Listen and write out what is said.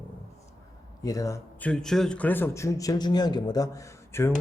이해되나? 그래서 제일 중요한 게 뭐다? 조용.